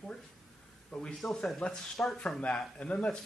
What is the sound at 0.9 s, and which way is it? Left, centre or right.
Speech, left.